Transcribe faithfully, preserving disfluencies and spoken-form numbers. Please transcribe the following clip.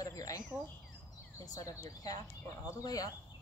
Of your ankle, inside of your calf, or all the way up.